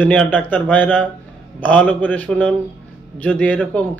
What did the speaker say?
Junior doctor ভাইরা ভালো করে শুনুন, যদি এরকম।